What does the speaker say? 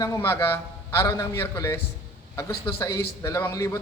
Ng umaga, araw ng Miyerkules, Agosto 6, 2000.